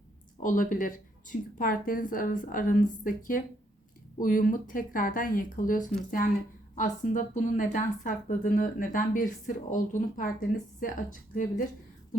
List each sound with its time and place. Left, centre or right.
0.3 s speech: left